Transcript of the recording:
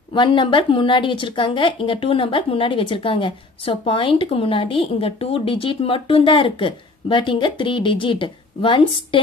1 நம்பருக்கு முன்னாடி வச்சிருக்காங்க, இங்க 2 நம்பருக்கு முன்னாடி வச்சிருக்காங்க. ஸோ பாயிண்ட்டுக்கு முன்னாடி இங்க 2 டிஜிட் மட்டும் தான் இருக்கு. பட் இங்க 3 டிஜிட். ஒன்ஸ்.